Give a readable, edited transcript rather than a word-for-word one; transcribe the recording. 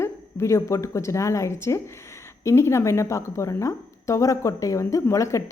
Video போட்டு கொஞ்ச நாள் ஆயிடுச்சு. இன்றைக்கி நம்ம என்ன பார்க்க போகிறோன்னா, துவரக்கொட்டையை வந்து முளைக்கட்டி.